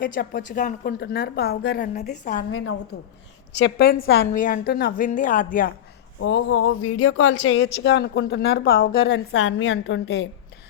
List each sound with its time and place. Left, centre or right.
0.0 s a woman's voice: left
2.5 s speech: left
3.6 s a woman's voice: left
6.1 s speech: left